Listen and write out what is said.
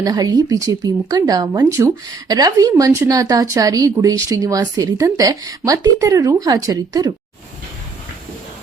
ಹಳ್ಳಿ ಬಿಜೆಪಿ ಮುಖಂಡ ಮಂಜು, ರವಿ, ಮಂಜುನಾಥಾಚಾರಿ, ಗುಡೆ ಶ್ರೀನಿವಾಸ್ ಸೇರಿದಂತೆ ಮತ್ತಿತರರು ಹಾಜರಿದ್ದರು.